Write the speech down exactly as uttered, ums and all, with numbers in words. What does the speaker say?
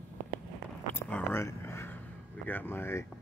All right, we got my